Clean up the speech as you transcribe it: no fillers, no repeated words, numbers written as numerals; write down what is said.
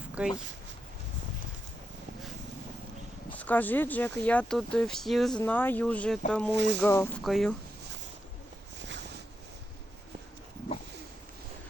Скажи, Джек, я тут всіх знаю вже, тому і гавкаю.